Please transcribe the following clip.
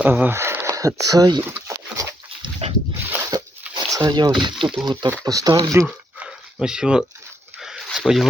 А це я ось тут отак поставлю. Ось його, сподіваюся.